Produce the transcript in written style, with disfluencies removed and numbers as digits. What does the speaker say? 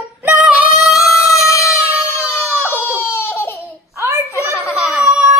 No! Arjun won!